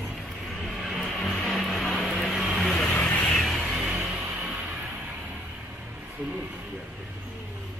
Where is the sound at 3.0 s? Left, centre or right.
Left.